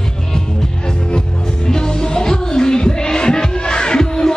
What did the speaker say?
No more calling me baby. No more.